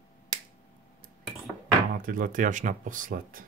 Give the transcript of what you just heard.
A tyhle ty až naposled.